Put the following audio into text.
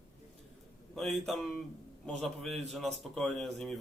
No i tam można powiedzieć, że na spokojnie z nimi.